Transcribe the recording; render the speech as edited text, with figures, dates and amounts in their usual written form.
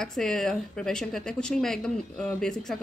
से प्रिपरेशन करते हैं। कुछ नहीं, मैं एकदम बेसिक सा।